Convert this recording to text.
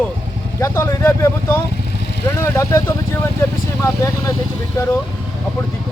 గతంలో ఇదే ప్రభుత్వం 279 జీవో అని చెప్పేసి మా పేకల మీద తెచ్చి పెట్టారు. అప్పుడు దిక్కు.